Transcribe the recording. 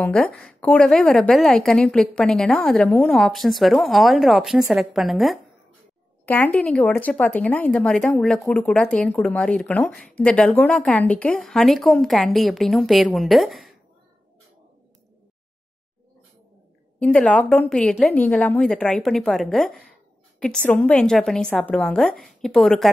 கூடவே வர பெல் ஐக்கனையும் கிளிக் பண்ணிங்கன்னா அதில் 3 ஆப்ஷன்ஸ் வரும். ஆல்ன்ற ஆப்ஷனை செலக்ட் பண்ணுங்கள். கேண்டி நீங்கள் உடச்சி பார்த்தீங்கன்னா இந்த மாதிரி தான் உள்ள கூடு கூடா தேன் கூடு மாதிரி இருக்கணும். இந்த டல்கோனா கேண்டிக்கு ஹனிகோம் கேண்டி அப்படின்னும் பேர் உண்டு. இந்த லாக்டவுன் பீரியடில் நீங்களாமும் இதை ட்ரை பண்ணி பாருங்கள். கிட்ஸ் ரொம்ப என்ஜாய் பண்ணி சாப்பிடுவாங்க. இப்போ ஒரு